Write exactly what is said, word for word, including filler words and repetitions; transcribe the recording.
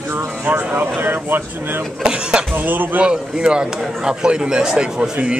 Your heart out there watching them a little bit? Well, you know, I, I played in that state for a few years.